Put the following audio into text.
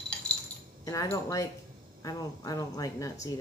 And I don't like nuts either.